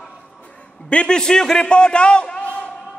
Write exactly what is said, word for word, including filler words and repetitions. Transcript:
B B C یُک رپورٹ آو۔